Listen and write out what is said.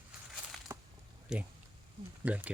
เอง เดินเก็บ